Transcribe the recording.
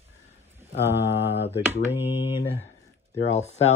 The green, they're all felt.